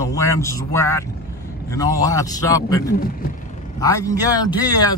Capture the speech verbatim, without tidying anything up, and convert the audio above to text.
The lens is wet and all that stuff, but I can guarantee you.